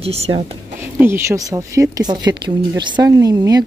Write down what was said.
И еще салфетки. Салфетки универсальные, мега.